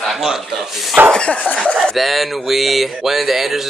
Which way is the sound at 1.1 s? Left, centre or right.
Centre.